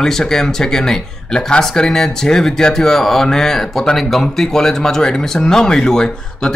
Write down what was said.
મળી શકે એમ છે કે નહીં. એટલે ખાસ કરીને જે વિદ્યાર્થીઓને પોતાની ગમતી કોલેજમાં જો એડમિશન ન મળ્યું હોય તો.